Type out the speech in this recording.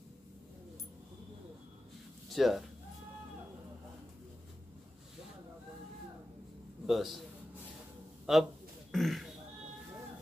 4, बस। अब।